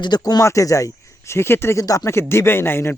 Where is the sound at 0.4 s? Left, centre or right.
Left.